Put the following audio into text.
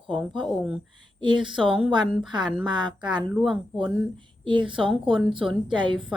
ของพระองค์ อีก2 วันผ่านมาการล่วงพ้น อีกสองคนสนใจใฝ่